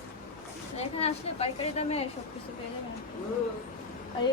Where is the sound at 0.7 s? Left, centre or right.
Centre.